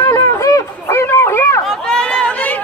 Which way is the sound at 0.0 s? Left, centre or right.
Left.